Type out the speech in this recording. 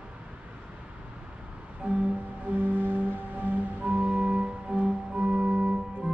(no speech)